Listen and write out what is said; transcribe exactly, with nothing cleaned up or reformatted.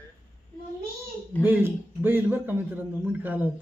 बैल बैल बरं का मित्रांनो, मुंडका आला.